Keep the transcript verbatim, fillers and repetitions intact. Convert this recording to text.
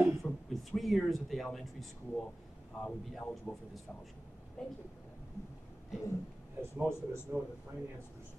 From, with three years at the elementary school uh, would be eligible for this fellowship. Thank you for that. As most of us know, the finance